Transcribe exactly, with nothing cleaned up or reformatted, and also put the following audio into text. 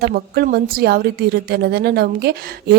ಮಕ್ಕಳ ಮನಸ್ಸು ಯಾವ ರೀತಿ ಇರುತ್ತೆ ಅನ್ನೋದನ್ನು ನಮಗೆ.